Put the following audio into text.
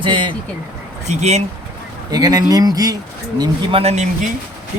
Chicken, এখানে নিমকি, নিমকি মানে নিমকি।